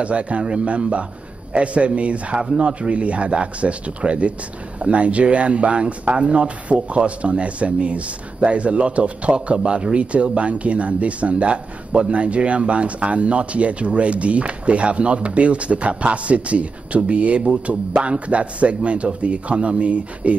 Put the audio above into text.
As I can remember, SMEs have not really had access to credit. Nigerian banks are not focused on SMEs. There is a lot of talk about retail banking and this and that, but Nigerian banks are not yet ready. They have not built the capacity to be able to bank that segment of the economy.